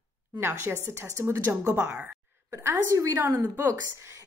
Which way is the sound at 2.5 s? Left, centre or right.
Right.